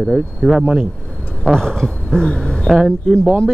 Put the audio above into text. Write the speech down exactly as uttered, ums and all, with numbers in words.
right? You have money. Uh, and in Bombay.